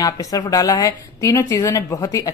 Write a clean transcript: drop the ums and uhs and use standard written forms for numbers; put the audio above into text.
यहाँ पे सर्फ डाला है। तीनों चीजों ने बहुत ही।